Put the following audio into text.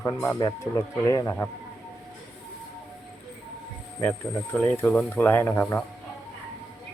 คนมาแบบทุลักทุเลนะครับ แบบทุลักทุเลทุรนทุรายนะครับเนาะ